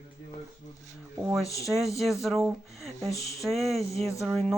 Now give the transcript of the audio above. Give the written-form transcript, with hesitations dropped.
Ось, ще зі зруйнованих.